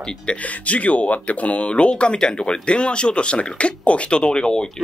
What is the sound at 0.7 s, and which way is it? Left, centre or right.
Speech, left.